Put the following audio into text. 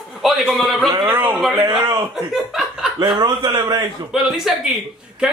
Oye, cuando LeBron LeBron, LeBron. LeBron Celebration. Bueno, dice aquí que.